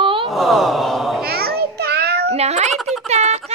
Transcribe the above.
Hi, Na hi, tita.